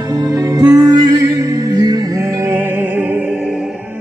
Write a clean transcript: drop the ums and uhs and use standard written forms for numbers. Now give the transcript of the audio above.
Bring him home.